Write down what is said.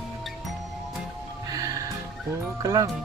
O, kalang.